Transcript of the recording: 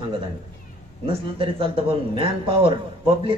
सांगत आम्ही. नसलं तरी चालतं, पण man power public.